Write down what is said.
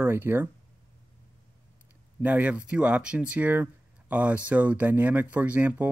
Right here. Now you have a few options here. So dynamic, for example.